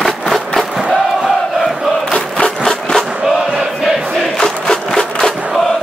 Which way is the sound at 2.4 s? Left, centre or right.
Centre.